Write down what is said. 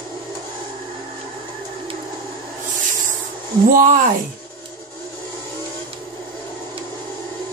Why?